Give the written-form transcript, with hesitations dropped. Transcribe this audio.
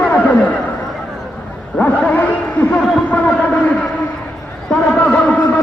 আছেন রাজশাহী কিশোর ফুটবল একাডেমির তারকা গোলকিপার।